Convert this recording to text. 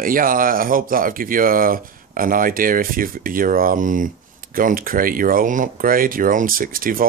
Yeah, I hope that'll give you an idea if you're going to create your own upgrade, your own 60 volt.